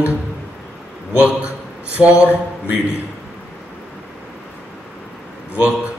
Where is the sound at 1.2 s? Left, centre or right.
Right.